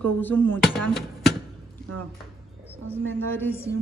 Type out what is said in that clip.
Que eu uso muito, sabe? Ó, só os menorzinhos.